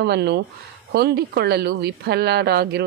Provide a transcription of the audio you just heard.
ಹೊಂದಿಕೊಳ್ಳಲು ವಿಫಲರಾಗಿರುತ್ತಾರೆ.